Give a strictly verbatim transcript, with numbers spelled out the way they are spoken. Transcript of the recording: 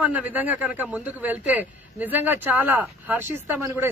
అన్న విధంగా కనుక ముందుకు వెళ్తే నిజంగా చాలా హర్షిస్తామని కూడా.